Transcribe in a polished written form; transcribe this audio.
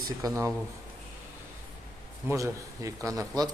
Каналу. Може, яка накладка.